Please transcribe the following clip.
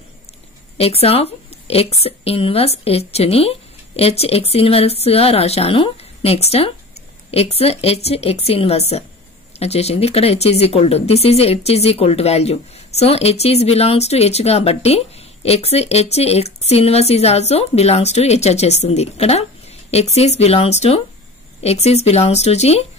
X of X inverse హెచ్ని H X inverse గా రాశాను. Next X H X inverse వచ్చేసింది. ఇక్కడ h is equal to, this is h is equal to value. So h is belongs to H కాబట్టి X H X inverse is also belongs to H వచ్చేస్తుంది. ఇక్కడ x is belongs to G.